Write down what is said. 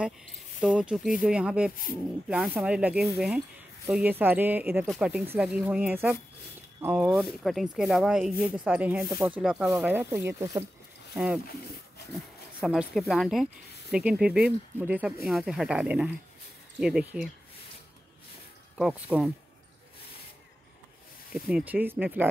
है। तो चूँकि जो यहाँ पे प्लांट्स हमारे लगे हुए हैं तो ये सारे इधर तो कटिंग्स लगी हुई हैं सब, और कटिंग्स के अलावा ये जो सारे हैं तो पोर्टुलाका वगैरह, तो ये तो सब समर्स के प्लांट हैं, लेकिन फिर भी मुझे सब यहाँ से हटा देना है। ये देखिए कॉक्सकॉम्ब कितनी अच्छी इसमें फ्लावर।